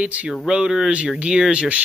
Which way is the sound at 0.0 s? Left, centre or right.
Right.